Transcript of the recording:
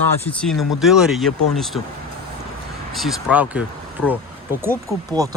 На офіційному дилері є повністю всі справки про покупку по.